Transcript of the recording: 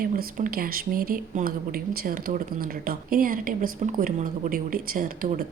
Table spoon Kashmiri മുളക് പൊടിയും ചേർത്ത് കൊടുക്കുന്നുണ്ട് കേട്ടോ. ഇനി അര ടേബിൾ സ്പൂൺ കുരുമുളക് പൊടി കൂടി ചേർത്ത് കൊടുക്കുക.